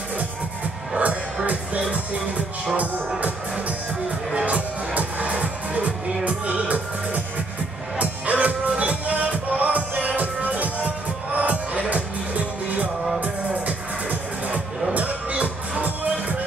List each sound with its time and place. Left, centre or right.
0.9 s music: right
3.2 s music: right
15.0 s music: right